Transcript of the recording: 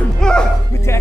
Mit der